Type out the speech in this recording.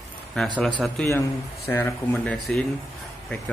Nah, salah satu yang saya rekomendasiin packer.